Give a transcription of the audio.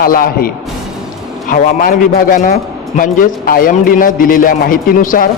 आला आहे. हवामान विभागानं म्हणजेच IMDनं दिलेल्या माहितीनुसार.